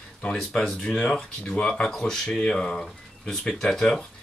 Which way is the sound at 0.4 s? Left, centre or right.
Centre.